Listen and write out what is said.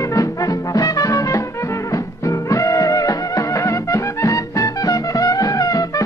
(no speech)